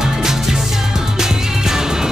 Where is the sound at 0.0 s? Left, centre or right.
Centre.